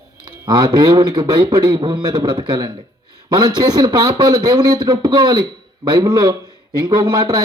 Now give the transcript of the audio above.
ఆ దేవునికి భయపడి ఈ భూమి మీద బ్రతకాలండి. మనం చేసిన పాపాలు దేవుని ఎదుట ఒప్పుకోవాలి. బైబిల్లో ఇంకొక మాట.